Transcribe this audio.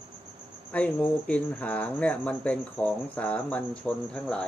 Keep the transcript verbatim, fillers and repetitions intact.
ไอ้งูกินหางเนี่ยมันเป็นของสามัญชนทั้งหลาย